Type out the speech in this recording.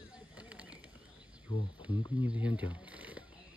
哟，空给你都想掉。